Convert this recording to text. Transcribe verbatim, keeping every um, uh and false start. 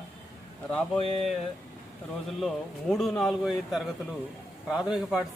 రాబోయే రోజుల్లో మూడు నాలుగు ఐదు తరగతులు ప్రాథమిక పాఠశాల.